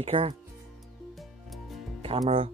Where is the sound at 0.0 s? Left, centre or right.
Right.